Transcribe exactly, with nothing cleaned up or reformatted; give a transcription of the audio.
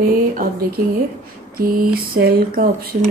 पे आप देखेंगे कि सेल का ऑप्शन।